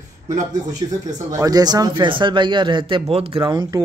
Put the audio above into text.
मैंने अपनी खुशी से फैसल भाई और जैसा हम फैसल भाई का रहते बहुत ग्राउंड टू।